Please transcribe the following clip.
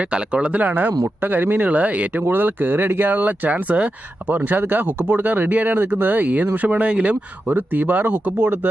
കലക്കവെള്ളത്തിലാണ് മുട്ട കരിമീനുകൾ ഏറ്റവും കൂടുതൽ കയറി അടിക്കാനുള്ള ചാൻസ്. അപ്പോൾ റിൻഷാദ് ഹുക്കപ്പ് കൊടുക്കാൻ റെഡി ആയിട്ടാണ് നിൽക്കുന്നത്. ഏത് നിമിഷം വേണമെങ്കിലും ഒരു തീബാറ് ഹുക്കപ്പ് കൊടുത്ത്